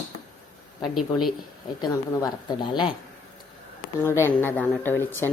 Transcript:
അടിപൊളി ആയിട്ട് നമുക്കൊന്ന് വറുത്തിടാം അല്ലേ. നിങ്ങളുടെ എണ്ണ ഇതാണ് കേട്ടോ, വെളിച്ചെണ്ണ.